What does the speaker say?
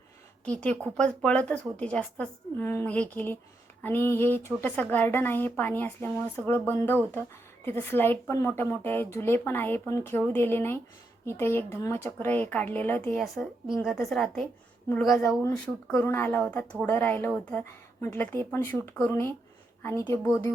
की ते खूपच पळतच होते, जास्तच हे केली. आणि हे छोटंसं गार्डन आहे, पाणी असल्यामुळं सगळं बंद होतं. तिथं स्लाईड पण मोठ्या मोठ्या आहे, झुले पण आहे, पण खेळू दिले नाही. इथं एक धम्मचक्र आहे काढलेलं, ते असं भिंगतच राहते. मुलगा जाऊन शूट करून आला होता, थोडं राहिलं होतं, म्हटलं ते पण शूट करून ये. आणि ते बोधी.